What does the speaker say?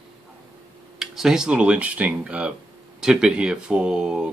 So here's a little interesting tidbit here for